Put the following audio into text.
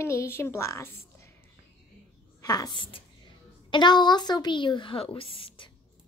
Asian Blast. And I'll also be your host.